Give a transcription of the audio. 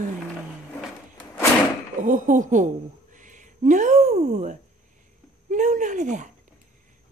Oh, no. No, none of that.